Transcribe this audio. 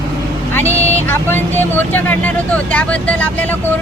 आणि आपण जे मोर्चा काढणार होतो त्याबद्दल आपल्याला कोर्ट.